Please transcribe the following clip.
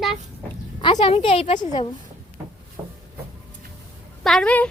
আচ্ছা, আমি তো এই পাশে যাব, পারবে?